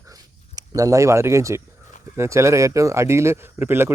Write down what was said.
നന്നായി വളരുകയും ചെയ്യും. ചിലർ ഏറ്റവും അടിയിൽ ഒരു പിള്ളക്കുഴി.